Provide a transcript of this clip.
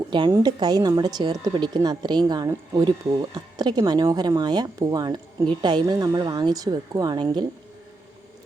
രണ്ട് കൈ നമ്മുടെ ചേർത്ത് പിടിക്കുന്ന അത്രയും കാണും ഒരു പൂവ്. അത്രയ്ക്ക് മനോഹരമായ പൂവാണ്. ഈ ടൈമിൽ നമ്മൾ വാങ്ങിച്ചു വെക്കുകയാണെങ്കിൽ.